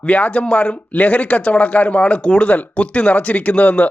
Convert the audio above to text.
വ്യാജന്മാരും ലഹരി കച്ചവടക്കാരുമാണ് കൂടുതൽ കുത്തി നിറച്ചിരിക്കുന്നതെന്ന്.